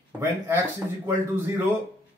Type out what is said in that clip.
When x is equal to 0,